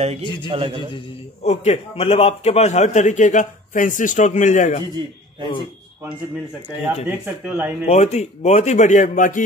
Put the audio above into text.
जी जी जी जी जी, okay, मतलब आपके पास हर तरीके का फैंसी स्टॉक मिल जाएगा। जी जी, फैंसी कॉन्सेप्ट मिल सकता है, आप देख सकते हो लाइन में। बहुत ही बढ़िया है। बाकी।